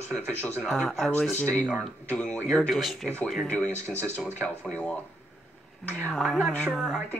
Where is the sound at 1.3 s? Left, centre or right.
Left.